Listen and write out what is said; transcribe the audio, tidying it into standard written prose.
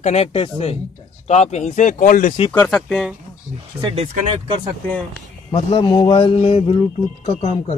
Connect है इससे, तो आप यहीं से कॉल रिसीव कर सकते हैं, इसे डिस्कनेक्ट कर सकते हैं। मतलब मोबाइल में ब्लूटूथ का काम कर।